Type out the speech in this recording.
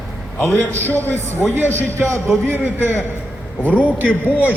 Але якщо ви своє життя довірите в руки Божі,